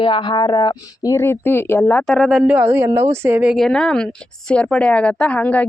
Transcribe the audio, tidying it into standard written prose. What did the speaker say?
ಆಹಾರ ಈ ರೀತಿ ಎಲ್ಲ ಥರದಲ್ಲೂ ಅದು ಎಲ್ಲವೂ ಸೇವೆಗೇನ ಸೇರ್ಪಡೆ ಆಗತ್ತೆ. ಹಾಗಾಗಿ.